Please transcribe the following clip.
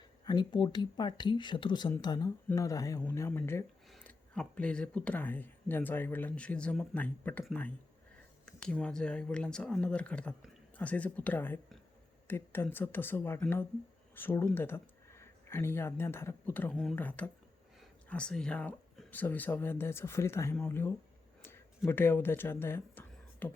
आणि पोटी पाठी शत्रुसंतान न राहे होण्या, म्हणजे आपले जे पुत्र आहे ज्यांचा आईवडिलांशी जमत नाही, पटत नाही किंवा जे आईवडिलांचा अनादर करतात असे जे पुत्र आहेत ते त्यांचं तसं वागणं सोडून देतात आणि आज्ञाधारक पुत्र होऊन राहतात. असं ह्या 26व्या अध्यायाचं फलित आहे माऊली हो. भेटूया उद्याच्या अध्यायात. तो.